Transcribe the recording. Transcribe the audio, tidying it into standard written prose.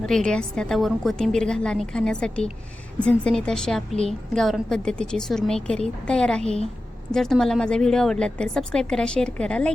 Ready असते. आता वरून कोथिंबीर घाला आणि खाण्यासाठी झणझणीत अशी आपली गावरान पद्धतीची सुरमई करी तयार आहे. जर तुम्हाला माझा व्हिडिओ आवडला तर सबस्क्राईब करा, शेअर करा, लाईक.